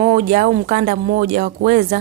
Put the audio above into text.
Mmoja au mkanda mmoja wa kuweza.